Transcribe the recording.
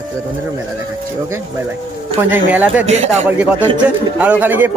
তোমাদের মেলা দেখাচ্ছি। ওকে, বাই বাই। এখন যাই মেলাতে, দিয়ে তারপর গিয়ে কথা হচ্ছে। আর ওখানে গিয়ে।